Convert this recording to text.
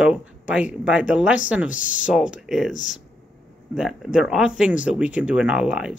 So by the lesson of salt is that there are things that we can do in our lives.